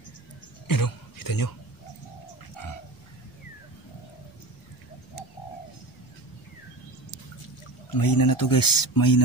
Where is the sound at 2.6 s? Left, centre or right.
Left.